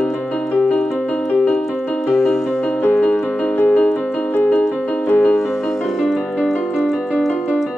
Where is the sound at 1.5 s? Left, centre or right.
Centre.